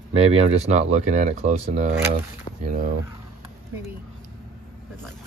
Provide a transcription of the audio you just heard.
Maybe I'm just not looking at it close enough, you know. Maybe.